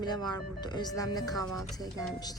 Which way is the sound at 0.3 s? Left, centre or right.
Centre.